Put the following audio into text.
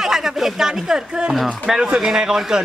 ค่ะกับเหตุการณ์ที่เกิดขึ้น แม่รู้สึกยังไงกับวันเกิด